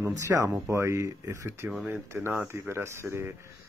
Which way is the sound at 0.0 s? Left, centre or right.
Right.